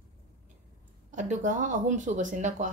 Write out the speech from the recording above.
ꯑꯗꯨꯒ ꯑꯍꯨꯝꯁꯨꯕꯁꯤꯅꯀꯣ꯫